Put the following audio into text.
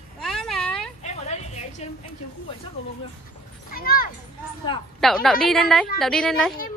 Em ở đây để anh chiếm khu cảnh sát của mình. Anh ơi. Đậu đi lên đây, Đậu đi lên đây.